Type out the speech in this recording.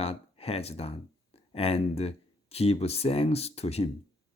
God has done and give thanks to Him.